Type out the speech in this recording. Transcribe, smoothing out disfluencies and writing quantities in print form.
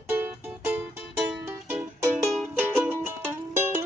(no speech)